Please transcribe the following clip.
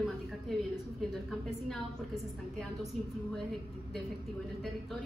Que viene sufriendo el campesinado porque se están quedando sin flujo de efectivo en el territorio.